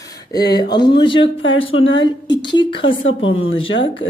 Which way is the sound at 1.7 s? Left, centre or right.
Left.